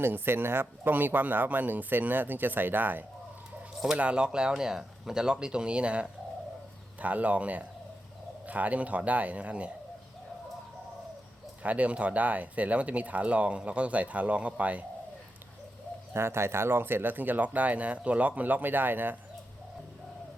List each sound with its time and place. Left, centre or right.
0.0 s speech: right
3.9 s speech: centre
11.6 s speech: right
16.1 s speech: right